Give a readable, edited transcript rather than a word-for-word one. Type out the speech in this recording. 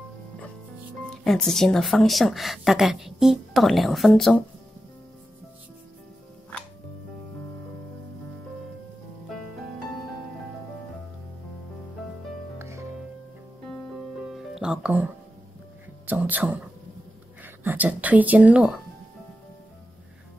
按指尖的方向，大概1到2分钟。劳宫、中冲，这推经络。